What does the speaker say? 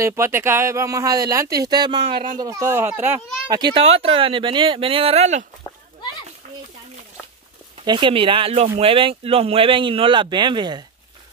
Los hipotes cada vez van más adelante y ustedes van agarrándolos todos atrás. Aquí está otro, Dani, vení a agarrarlo. Es que mira, los mueven y no las ven, fíjate.